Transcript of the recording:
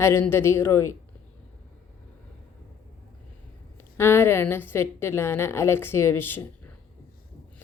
അരുന്ധതി റോയ്. ആരാണ് സ്വെറ്റ്ലാന അലക്സിയേവിച്ച്?